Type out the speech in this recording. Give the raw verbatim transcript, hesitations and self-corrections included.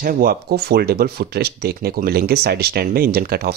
है वो आपको फोल्डेबल फुटरेस्ट देखने को मिलेंगे साइड स्टैंड में engine cut off.